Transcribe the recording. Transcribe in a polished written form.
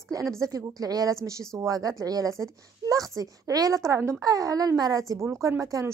لأن بزاف كيقول لك العيالات ماشي سواقات، العيالات هادي. لا أختي، العيالات راه عندهم أعلى المراتب، ولو كان ما كانوش.